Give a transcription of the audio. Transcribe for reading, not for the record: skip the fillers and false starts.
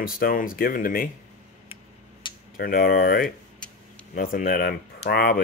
Stones given to me. Turned out all right. Nothing that I'm probably